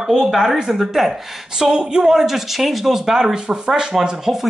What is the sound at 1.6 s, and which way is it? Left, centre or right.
A woman's voice, right.